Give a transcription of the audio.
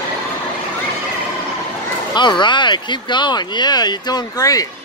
All right, keep going. Yeah, you're doing great.